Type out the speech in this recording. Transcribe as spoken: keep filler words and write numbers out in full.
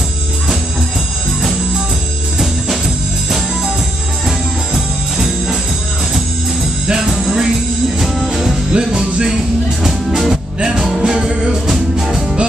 Diamond ring, limousine, that old girl.